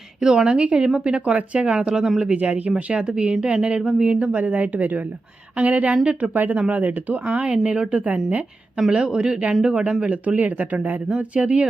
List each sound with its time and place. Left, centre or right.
0.2 s a woman's voice: centre
0.4 s speech: right
7.3 s speech: centre